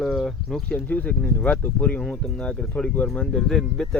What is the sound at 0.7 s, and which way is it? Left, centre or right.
Speech, left.